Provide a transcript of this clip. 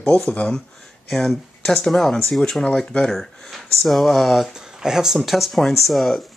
Both of them and test them out and see which one I liked better. So I have some test points.